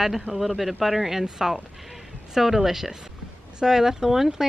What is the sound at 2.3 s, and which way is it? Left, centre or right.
A woman's voice, centre.